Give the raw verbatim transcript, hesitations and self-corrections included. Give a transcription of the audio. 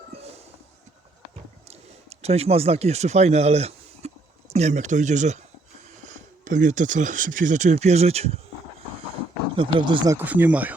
Część ma znaki jeszcze fajne, ale nie wiem, jak to idzie, że pewnie te, co szybciej zaczęły pierzyć, naprawdę znaków nie mają.